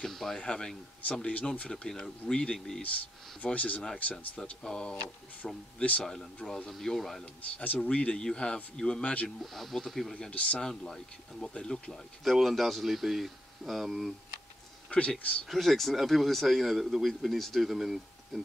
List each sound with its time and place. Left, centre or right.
0.0 s speech: centre
2.8 s speech: left
4.6 s speech: centre
5.8 s speech: left
6.0 s speech: centre
7.5 s speech: left; by 9.1 s centre
9.4 s speech: centre
11.5 s speech: centre
12.3 s speech: centre
14.9 s speech: left
15.4 s speech: centre